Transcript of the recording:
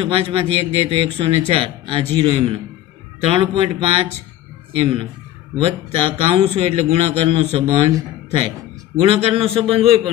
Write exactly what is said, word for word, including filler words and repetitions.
પાંચમાંથી એક જાય તો એકસો ને ચાર, આ જીરો એમનો, ત્રણ પોઈન્ટ પાંચ એમનો, વત્તા કૌંસ હોય એટલે ગુણાકારનો સંબંધ થાય. ગુણાકારનો સંબંધ હોય પણ.